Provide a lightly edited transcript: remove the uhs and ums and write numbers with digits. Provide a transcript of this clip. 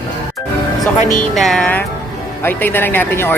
So kanina, ay, tayo na lang natin yung